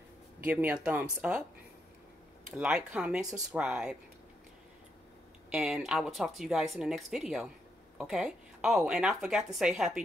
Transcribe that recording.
Give me a thumbs up, like, comment, subscribe, and I will talk to you guys in the next video. Okay? Oh, and I forgot to say Happy